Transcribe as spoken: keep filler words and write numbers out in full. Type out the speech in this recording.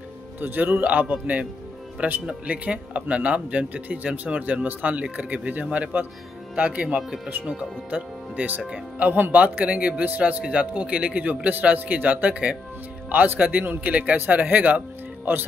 तो ज़रूर आप अपने प्रश्न लिखें, अपना नाम, जन्मतिथि, जन्म समय और जन्मस्थान लिख करके भेजें हमारे पास, ताकि हम आपके प्रश्नों का उत्तर दे सकें। अब हम बात करेंगे वृष राशि के जातकों के लिए कि जो वृष राशि के जातक हैं, आज का दिन उनके लिए कैसा रहेगा और।